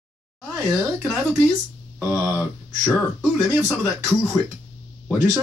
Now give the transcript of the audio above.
Hi, can I have a piece? Sure. Ooh, let me have some of that Cool Whip. What'd you say?